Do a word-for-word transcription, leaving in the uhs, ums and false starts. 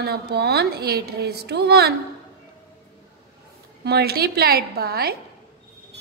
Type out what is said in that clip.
Upon eight raise to one multiplied by.